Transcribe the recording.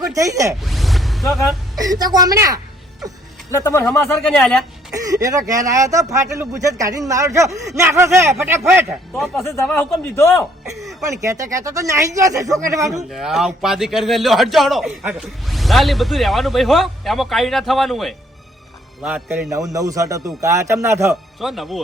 થઈ છે. શું કર? તો ગોમડા. એટલે તમને હમાસર કે આલ્યા? એ તો ઘેર આવ્યો તો ફાટેલું બુછત કાઢીને મારો છો, નાખો છે ફટાફટ. તો પછી જવા હુકમ દીધો. પણ કહેતા કહેતા તો નાહી ગયો છે, શું કરવાનું? લે, આ ઉપાધિ કરીને લ્યો, હટજો હડો. લાલી, બધું રહેવાનું ભાઈ હો, એમાં કાંઈ ના થવાનું હોય. વાત કરી, નવું નવું શર્ટ હતું, કા ચમ ના થ? શું નવું?